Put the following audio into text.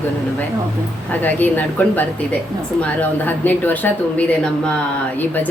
ಹಾಗಾಗಿ ನಡ್ಕೊಂಡು ಬರ್ತಿದೆ. ಸುಮಾರು ಒಂದು 18 ವರ್ಷ ತುಂಬಿದೆ ನಮ್ಮ ಈ ಭಜನೆ.